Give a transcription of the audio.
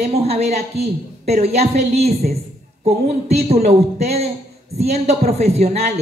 Volvemos a ver aquí, pero ya felices, con un título ustedes siendo profesionales.